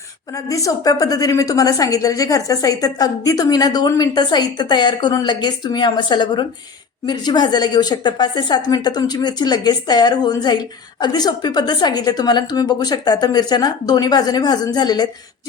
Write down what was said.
पण अगदी सोप्या पद्धतीने मी तुम्हाला सांगितलं, जे घरच्या साहित्यात अगदी तुम्ही ना 2 मिनिटं साहित्य तयार करून लगेच तुम्ही हा मसाला भरून मिरची भाजायला घेऊ शकता. 5 ते 7 मिनिटं तुमची मिरची लगेच तयार होऊन जाईल. अगदी सोपी पद्धत सांगितली तुम्हाला. तुम्ही बघू शकता, आता मिरच्या ना दोन्ही बाजूने भाजून झालेल्या आहेत.